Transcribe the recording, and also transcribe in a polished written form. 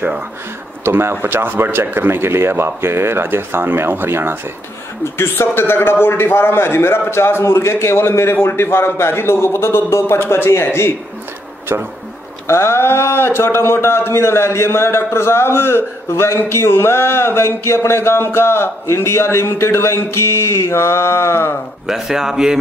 अच्छा, तो मैं 50 बर्ड चेक करने के लिए अब आपके राजस्थान में आऊँ हरियाणा से। क्यों, सबसे तगड़ा पोल्ट्री फार्म है जी मेरा, 50 मुर्गे केवल मेरे पोल्ट्री फार्म पे है जी, लोगों को तो दो दो पाँच पाँच ही है जी। चलो। छोटा मोटा आदमी ना ले लिए मैंने डॉक्टर साहब, वेंकी हूँ मैं, वेंकी अपने गांव का, इंडिया लिमिटेड वेंकी। हाँ। वैसे आप ये।